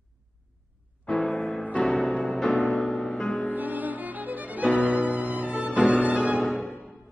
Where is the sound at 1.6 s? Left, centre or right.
Left.